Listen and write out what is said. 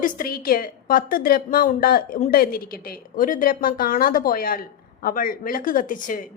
ഒരു സ്ത്രീക്ക് 10 ദ്രഹ്മ ഉണ്ട് എന്നിരിക്കട്ടെ. ഒരു ദ്രഹ്മ കാണാതെ പോയാൽ അവൾ വിളക്ക് കത്തിച്ച്